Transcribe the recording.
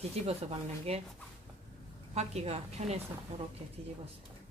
뒤집어서 박는 게 박기가 편해서 이렇게 뒤집어서.